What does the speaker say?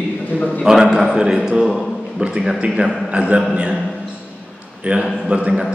Orang kafir itu bertingkat-tingkat azabnya, ya, bertingkat.